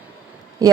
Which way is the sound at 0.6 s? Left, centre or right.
Centre.